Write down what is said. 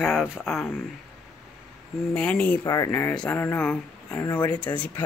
Have many partners. I don't know what it does. He